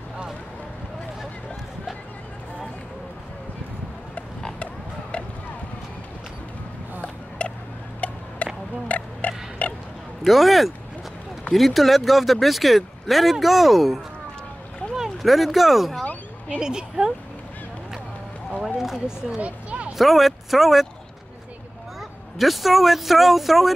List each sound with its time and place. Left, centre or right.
7.0 s a sound: left
8.0 s tick-tock: left
8.4 s a sound: left
10.2 s speech: centre
16.5 s speech: centre
18.8 s speech: centre
19.3 s a sound: right
20.0 s speech: centre
22.4 s speech: centre